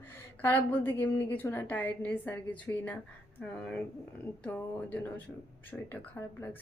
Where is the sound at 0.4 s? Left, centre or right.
Left.